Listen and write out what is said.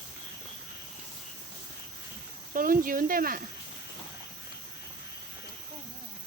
Tso lub ntsis ua ntej mas.